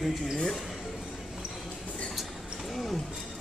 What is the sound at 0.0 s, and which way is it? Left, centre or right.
Speech, centre.